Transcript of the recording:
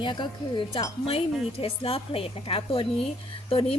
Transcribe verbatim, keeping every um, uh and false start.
เนี่ยก็คือจะไม่มี Tesla Plate นะคะ ตัวนี้ตัวนี้